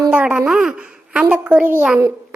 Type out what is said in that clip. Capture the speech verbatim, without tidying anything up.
வந்த உடனே அந்த குருவி அன்.